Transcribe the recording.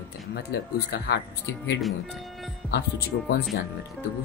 होता है, मतलब उसका हार्ट उसके हेड में होता है। आप सोचिए वो कौन सा जानवर है, तो वो।